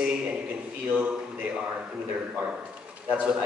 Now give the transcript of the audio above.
And you can feel who they are through their art. That's what